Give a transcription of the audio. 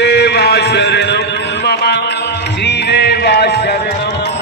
देवा शरणं मम, श्री देवा शरणं।